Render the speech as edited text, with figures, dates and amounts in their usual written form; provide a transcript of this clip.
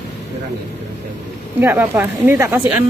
Pirang ya, pirang sewu. Enggak apa-apa. Ini tak kasihkan.